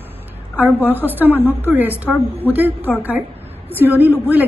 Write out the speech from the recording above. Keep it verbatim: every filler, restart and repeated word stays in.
আৰু বয়সস্থ মানুহকতো ৰেষ্টৰ বহুতেই দৰকাৰ, জিৰণি ল'বই লাগিব।